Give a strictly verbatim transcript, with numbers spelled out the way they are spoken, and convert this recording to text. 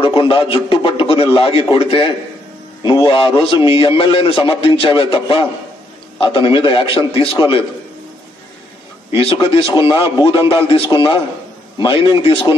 చూడకుండా జుట్టు పట్టుకుని లాగి కొడితే నువ్వు ఆ రోజు మీ ఎమ్మెల్యేని సమర్థించావే తప్ప అతని మీద యాక్షన్ తీసుకోలేదు. ఇసుక తీసుకున్నా, భూదందాలు తీసుకున్నా, మైనింగ్ తీసుకున్నా.